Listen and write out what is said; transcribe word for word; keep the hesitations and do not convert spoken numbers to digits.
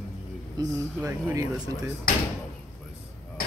Mm-hmm. Like, who do you listen to? All over the place.